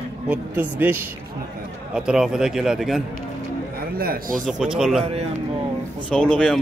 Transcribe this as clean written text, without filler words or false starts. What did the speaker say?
35 atrofida keladigan Aralash. Qo'zi qo'chqorlar. Sovlig'i ham bor. Sovlig'i ham.